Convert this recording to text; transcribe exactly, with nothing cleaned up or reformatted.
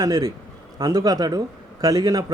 అనిరి. అందుకు అతడు, కలిగిన.